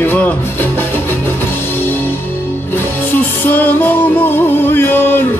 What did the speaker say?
Eyvah. Sussan olmuyor.